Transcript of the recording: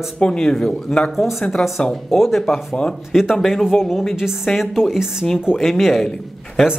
Disponível na concentração Eau de Parfum e também no volume de 105 ml. Essa